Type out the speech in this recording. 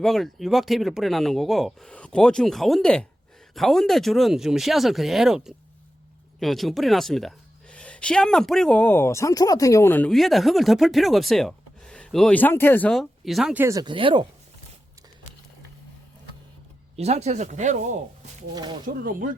유박 퇴비를 뿌려놨는 거고, 그 지금 가운데 줄은 지금 씨앗을 그대로 지금 뿌려놨습니다. 씨앗만 뿌리고 상추 같은 경우는 위에다 흙을 덮을 필요가 없어요. 이 상태에서 그대로 조류로 물.